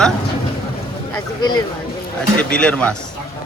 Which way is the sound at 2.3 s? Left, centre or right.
Centre.